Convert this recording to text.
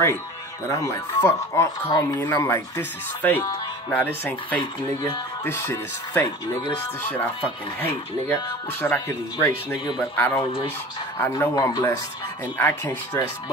Great. But I'm like, fuck, Aunt called me and I'm like, this is fake. Nah, this ain't fake, nigga. This shit is fake, nigga. This is the shit I fucking hate, nigga. Wish that I could erase, nigga, but I don't wish. I know I'm blessed and I can't stress.